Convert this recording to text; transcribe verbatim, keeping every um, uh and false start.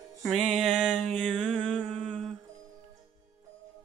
Me and you.